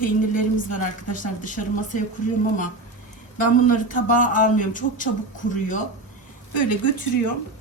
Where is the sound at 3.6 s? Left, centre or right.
Left.